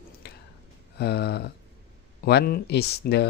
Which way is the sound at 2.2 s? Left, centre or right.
Left.